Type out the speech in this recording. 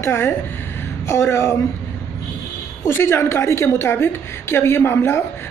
है और उसी जानकारी के मुताबिक कि अब ये मामला।